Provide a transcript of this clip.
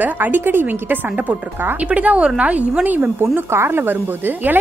அடிக்கடி இவன் கிட்ட சண்டை போட்டிருக்கா. இப்படிதான் ஒரு நாள் இவனும் இவன் பொண்ணு கார்ல வரும்போது.